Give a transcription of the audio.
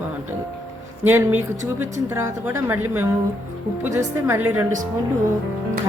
బాగుంటుంది. నేను మీకు చూపించిన తర్వాత కూడా మళ్ళీ మేము ఉప్పు చూస్తే మళ్ళీ 2 స్పూన్లు.